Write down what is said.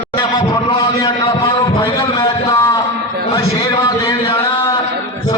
آپاں فٹ بال دیاں کلباں نوں فائنل میچ دا آشیرواد دین جانا۔